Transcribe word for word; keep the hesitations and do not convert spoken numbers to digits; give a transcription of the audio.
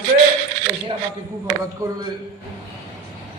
এসে আমাকে কুপঘাত করবে।